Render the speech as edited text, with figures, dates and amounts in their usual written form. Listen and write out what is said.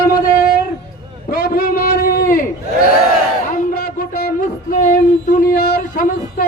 আমাদের প্রভু মানি। আমরা গোটা মুসলিম দুনিয়ার সমস্ত।